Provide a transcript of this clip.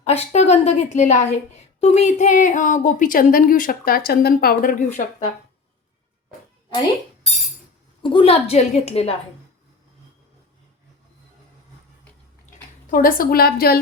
अष्टगंध घेतलेला आहे. तुम्ही इथे गोपीचंदन घेऊ शकता, चंदन पावडर घेऊ शकता आणि गुलाबजल घेतलेलं आहे. थोडंसं गुलाबजल.